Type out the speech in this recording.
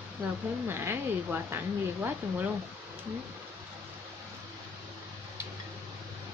Rồi khuyến mã gì quà tặng gì quá chừng luôn.